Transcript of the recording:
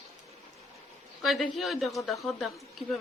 কই দেখি, ওই দেখো দেখো দেখো কিভাবে।